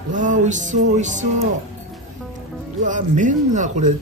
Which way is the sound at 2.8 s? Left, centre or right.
Right.